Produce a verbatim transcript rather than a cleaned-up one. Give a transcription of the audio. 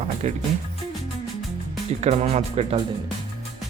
ప్యాకెట్కి ఇక్కడ మనం అతుకు పెట్టాలి దీన్ని.